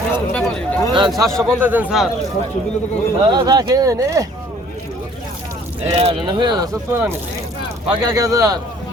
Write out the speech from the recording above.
750 দেন sir. হ্যাঁ, রাখেন, হয়ে যাচ্ছে। বাকি 1000।